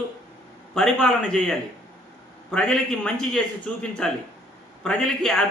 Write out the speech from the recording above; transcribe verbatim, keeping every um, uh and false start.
పరిపాలన చేయాలి, ప్రజలకి మంచి చేసి చూపించాలి, ప్రజలకి.